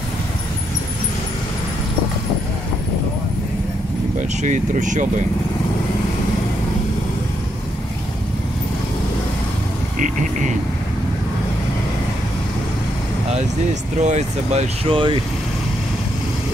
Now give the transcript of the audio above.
Небольшие трущобы. А здесь строится большой